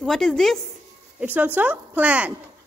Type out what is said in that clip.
What is this? It's also plant.